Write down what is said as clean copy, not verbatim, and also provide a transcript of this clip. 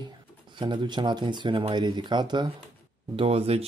Să ne ducem la tensiune mai ridicată, 20.